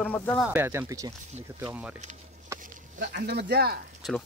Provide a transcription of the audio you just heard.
मत जाना। आते हैं हम पीछे, देख सकते हो हमारे। अरे अंदर मत जा। चलो।